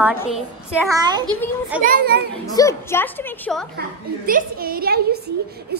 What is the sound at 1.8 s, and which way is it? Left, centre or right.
Speech, right.